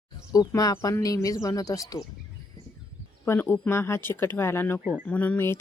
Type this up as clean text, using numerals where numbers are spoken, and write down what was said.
उपमा आपण नेहमीच बनवत असतो, पण उपमा हा चिकट व्हायला नको म्हणून मी.